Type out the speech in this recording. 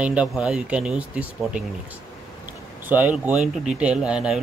Kind of Hoya, you can use this potting mix. So I will go into detail and I will